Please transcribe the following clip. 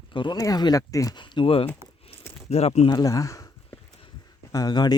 करून घ्यावी लागते. व जर आपणाला गाडी.